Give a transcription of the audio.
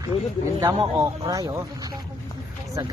Ganda mo, okra, yo. Sa.